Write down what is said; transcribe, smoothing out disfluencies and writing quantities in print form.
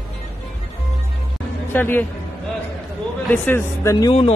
चलिए, this is the new.